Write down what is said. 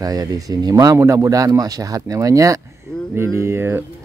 Saya di sini mah mudah-mudahan mak sehat namanya di dieu.